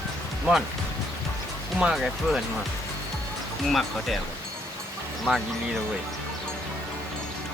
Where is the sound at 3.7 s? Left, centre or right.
Centre.